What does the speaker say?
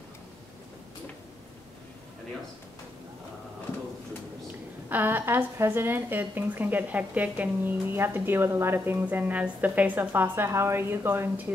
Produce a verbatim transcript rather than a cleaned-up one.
Anything else? Uh, I'll go with Drew first. Uh, as president, it, things can get hectic and you, you have to deal with a lot of things. And as the face of FASA, how are you going to